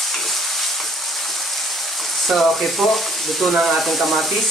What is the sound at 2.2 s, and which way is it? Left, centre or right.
Speech, centre.